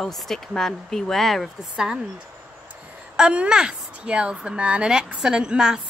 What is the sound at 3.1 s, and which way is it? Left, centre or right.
A woman's voice, centre.